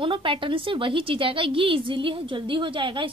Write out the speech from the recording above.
दोनों पैटर्न से वही चीज आएगा। ये इजीली है, जल्दी हो जाएगा।